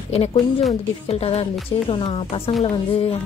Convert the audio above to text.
எனக்கு கொஞ்சம் வந்து டிஃபிகல்ட்டாக தான் இருந்துச்சு. ஸோ நான் பசங்களை வந்து என்